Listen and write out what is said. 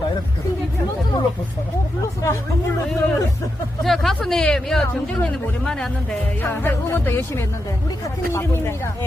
근데 불렀어. 불렀어. 저 가수님, 야, 정정현님 오랜만에 왔는데, 야, 응원도 열심히 했는데. 우리 같은 이름입니다.